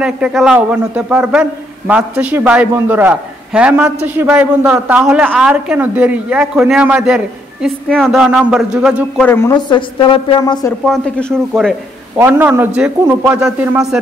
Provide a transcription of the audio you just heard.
অনেক টাকা লাভবান হতে পারবেন মাছ চাষি ভাই বন্ধুরা। হ্যাঁ মাছ চাষি ভাই বন্ধুরা, তাহলে আর কেন দেরি, এখনই আমাদের স্ক্রিনে দেওয়া নাম্বারে যোগাযোগ করে মনোসেক্স তেলাপিয়া মাছের পোনা থেকে শুরু করে অন্য অন্য যে কোনো প্রজাতির মাছের।